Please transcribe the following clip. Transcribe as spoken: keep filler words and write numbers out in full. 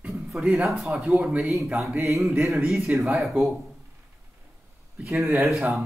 For det er langt fra gjort med én gang. Det er ingen let og lige til vej at gå. Vi kender det alle sammen.